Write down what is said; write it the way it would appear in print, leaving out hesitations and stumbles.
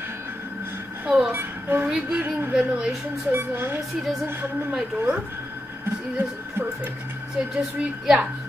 Oh, well, we're rebooting ventilation, so as long as he doesn't come to my door, see, this is perfect. So just yeah.